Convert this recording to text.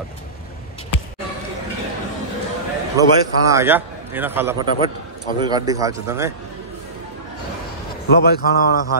लो भाई खाना आ गया, इन्हें खा ला फटाफट और फिर गाड़ी खा चलेंगे। लो भाई खाना वाना खा।